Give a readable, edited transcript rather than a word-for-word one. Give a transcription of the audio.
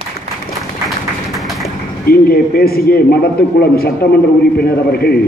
இங்கே பேசிய மடத்துக்குளம் சட்டமன்ற உறுப்பினர் அவர்கள்.